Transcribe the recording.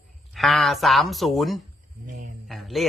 530 แม่น เล